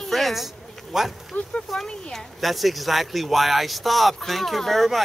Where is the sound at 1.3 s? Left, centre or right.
Left.